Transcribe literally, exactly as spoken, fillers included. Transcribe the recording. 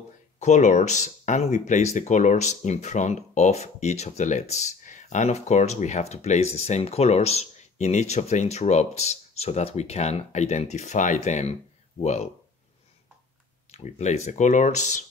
colors and we place the colors in front of each of the L E Ds. And of course, we have to place the same colors in each of the interrupts so that we can identify them well. We place the colors.